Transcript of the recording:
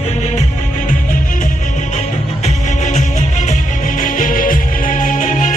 (no speech)